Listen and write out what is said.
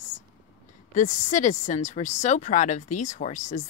The citizens were so proud of these horses.